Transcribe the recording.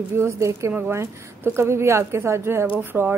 Reviews देख के मंगवाएं तो कभी भी आपके साथ जो है वो फ्रॉड।